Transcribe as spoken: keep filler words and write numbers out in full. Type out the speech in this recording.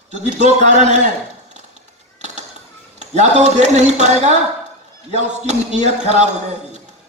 क्योंकि दो कारण हैं, या तो वो दे नहीं पाएगा या उसकी नीयत खराब हो जाएगी।